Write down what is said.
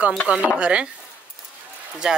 कम कम ही भरें, ज़्यादा।